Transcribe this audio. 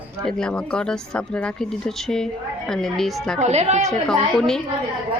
એટલે આમાં કરસ આપણે રાખી દીધો છે અને ડીશ રાખી દીધી છે કંકુની.